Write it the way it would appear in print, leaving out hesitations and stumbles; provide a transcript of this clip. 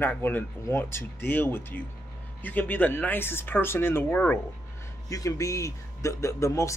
Not going to want to deal with you. You can be the nicest person in the world. You can be the most